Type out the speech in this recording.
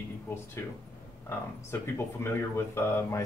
equals 2. So people familiar with my